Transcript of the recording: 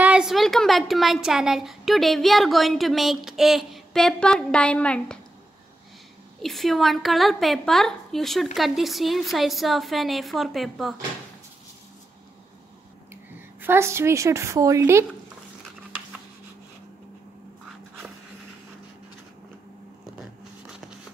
Guys, welcome back to my channel. Today we are going to make a paper diamond. If you want color paper, you should cut the same size of an A4 paper. First we should fold it.